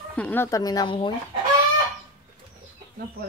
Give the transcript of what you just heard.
No terminamos hoy. No.